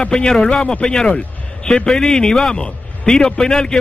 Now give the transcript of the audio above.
Peñarol, vamos Peñarol. Ceppelini, vamos. Tiro penal que